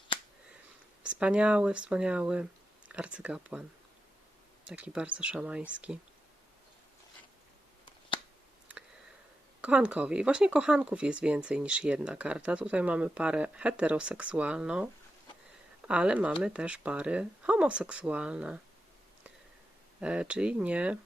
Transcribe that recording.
Wspaniały, wspaniały arcykapłan. Taki bardzo szamański. Kochankowie. I właśnie kochanków jest więcej niż jedna karta. Tutaj mamy parę heteroseksualną, ale mamy też pary homoseksualne. Czyli nie.